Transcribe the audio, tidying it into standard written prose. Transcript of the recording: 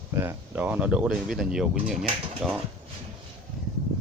Đó, nó đỗ đây biết là nhiều quý vị nhé. Đó.